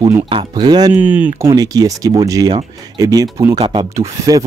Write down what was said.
Pou nou aprann konnen kiyès ki Bondye an, ebyen pou nou kapab tou fè.